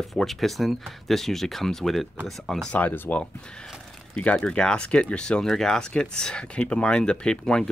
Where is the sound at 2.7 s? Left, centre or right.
Left.